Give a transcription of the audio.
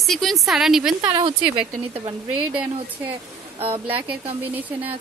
Sequence ছাড়া নেবেন তারা হচ্ছে এই ব্যাগটা নিতে পারেন। রেড এন্ড হচ্ছে ব্ল্যাক এর কম্বিনেশনে।